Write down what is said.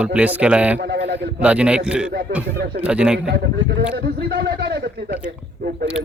Place केला आहे दाजी नाईक, दाजी नाईक. दुसरी धाव वेगाने घेतली जाते तोपर्यंत.